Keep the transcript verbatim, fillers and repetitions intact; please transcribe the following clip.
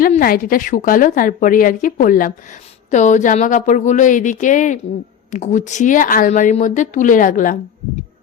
নাইটিটা শুকালো, তারপরেই আর কি পরলাম। তো জামা কাপড়গুলো এইদিকে গুছিয়ে আলমারির মধ্যে তুলে রাখলাম।